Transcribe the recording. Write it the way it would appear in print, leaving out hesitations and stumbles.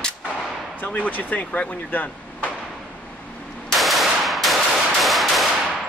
Tell me what you think right when you're done.